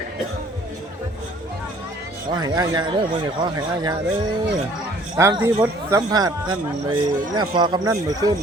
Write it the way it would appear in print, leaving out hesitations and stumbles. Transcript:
ขอให้อาญะเด้อมื้อนี้ขอให้อาญะเด้อตามที่บทสัมภาษณ์ท่านไอ้ย่าพอกำนันเมื่อคืน